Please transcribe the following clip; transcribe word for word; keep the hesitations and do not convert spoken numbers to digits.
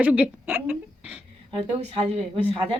হয়তো ও সাজবে, ওই সাজার।